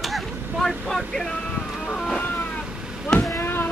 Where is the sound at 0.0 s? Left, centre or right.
Centre.